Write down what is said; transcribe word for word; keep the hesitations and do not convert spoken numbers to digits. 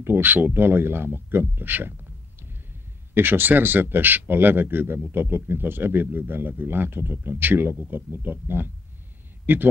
Utolsó Dalai Láma köntöse. És a szerzetes a levegőbe mutatott, mint az ebédlőben levő láthatatlan csillagokat mutatná. Itt van.